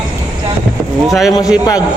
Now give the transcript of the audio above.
Yung sayang masipag.